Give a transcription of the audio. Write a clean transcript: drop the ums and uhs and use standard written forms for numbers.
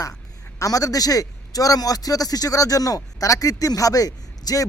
আমাদের দেশে চরম অস্থিরতা সৃষ্টি করার জন্য তারা কৃত্রিমভাবে যে।